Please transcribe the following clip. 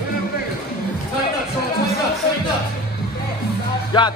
Tighten up, Sean. Tighten up, tighten up. Got